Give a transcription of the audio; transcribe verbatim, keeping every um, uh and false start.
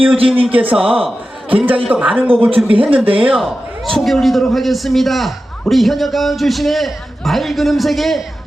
유진님께서 굉장히 또 많은 곡을 준비했는데요. 소개 올리도록 하겠습니다. 우리 현역가왕 출신의 맑은 음색의.